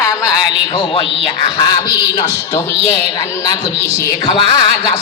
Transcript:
মালিক হইয়া হাবি নষ্ট হইয়ে রান্না করিছে খাওয়া।